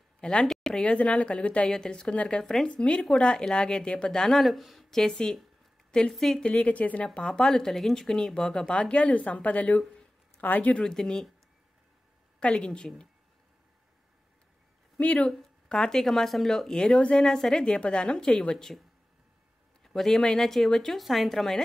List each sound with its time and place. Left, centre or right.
0.2 s a woman's voice: centre
4.4 s speech: centre
4.9 s speech: centre
5.9 s a sound: centre
6.1 s speech: centre
6.4 s a woman's voice: left
7.2 s speech: centre; by 10.8 s left
10.8 s speech: centre
12.4 s speech: centre
15.0 s speech: left
15.7 s a woman's voice: centre
19.8 s speech: centre